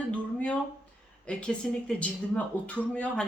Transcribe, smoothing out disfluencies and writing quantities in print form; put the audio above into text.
Durmuyor. Kesinlikle cildime oturmuyor. Hani